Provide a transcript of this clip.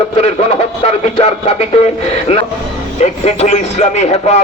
গণহত্যার বিচার দাবিতে একটি ছিল ইসলামী হেফাজত।